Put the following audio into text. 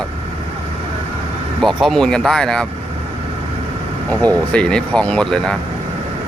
บอกข้อมูลกันได้นะครับ โอ้โห สีนี้พองหมดเลยนะ